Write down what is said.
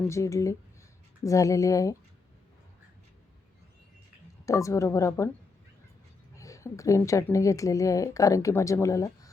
इडली झालेली आहे. त्याचबरोबर आपण ग्रीन चटणी घेतलेली आहे, कारण की माझ्या मुलाला.